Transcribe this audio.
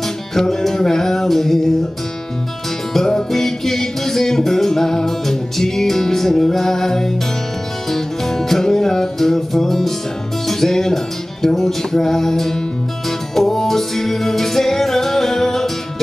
Coming around the hill. A buckwheat cake was in her mouth and a tear was in her eye. Coming up, girl from the south, Susanna, don't you cry. Oh, Susanna.